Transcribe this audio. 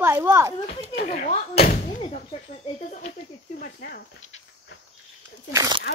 By what? It looks like there's a lot when it's in the dump truck, but it doesn't look like it's too much now. Since it's out.